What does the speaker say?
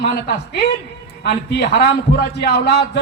मानत असतील आणि ती हरामखोराची अवलाद जर.